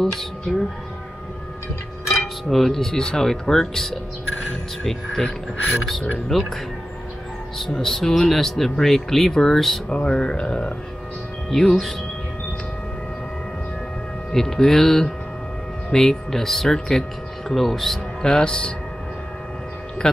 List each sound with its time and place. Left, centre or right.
0.0 s speech: centre
2.4 s speech: centre
9.8 s speech: centre
11.5 s speech: centre
14.3 s speech: centre